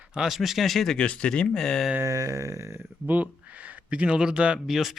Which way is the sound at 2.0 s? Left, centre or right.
Right.